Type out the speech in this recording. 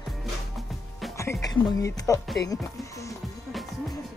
Ay, kay mangita ting.